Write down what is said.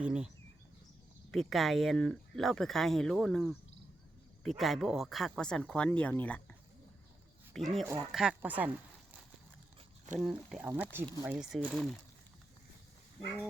ปีนี้ ปีกายอันเราไปขายให้โลหนึ่ง ปีกายบ่ออกคักว่าสั่นค้อนเดียวนี่ล่ะ ปีนี้ออกคักว่าสั่น เพิ่นไปเอามาถิ่มไว้ซื้อดินี่ โอ้